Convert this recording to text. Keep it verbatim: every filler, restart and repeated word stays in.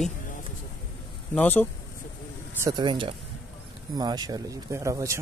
नौ सौ सतवंजा। माशाअल्लाह जी, प्यारा बच्चा।